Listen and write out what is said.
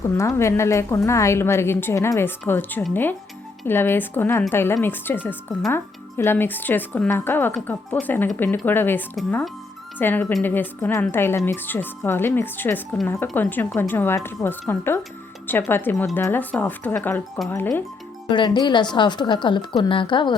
వెన్న లేకుండా ఆయిల్ మరిగించైనా వేసుకోవచ్చండి. ఇలా వేసుకొని అంతా ఇలా మిక్స్ చేసేసుకుందాం. ఇలా మిక్స్ చేసుకున్నాక ఒక కప్పు శనగపిండి కూడా వేసుకుందాం. శనగపిండి వేసుకుని అంతా ఇలా మిక్స్ చేసుకోవాలి. మిక్స్ చేసుకున్నాక కొంచెం కొంచెం వాటర్ పోసుకుంటూ చపాతీ ముద్దలా సాఫ్ట్గా కలుపుకోవాలి. చూడండి, ఇలా సాఫ్ట్గా కలుపుకున్నాక ఒక